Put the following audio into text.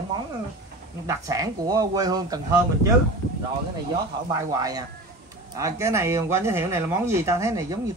Món đặc sản của quê hương Cần Thơ mình chứ. Rồi cái này gió thổi bay hoài à. Cái này qua giới thiệu này là món gì ta thấy này giống như.